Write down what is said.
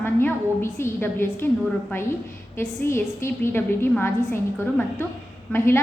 ಸಾಮಾನ್ಯ, OBC, EWSಗೆ 100 ರೂಪಾಯಿ, SC, ST, PWD, ಮಾಜಿ ಸೈನಿಕರು ಮತ್ತು ಮಹಿಳಾ.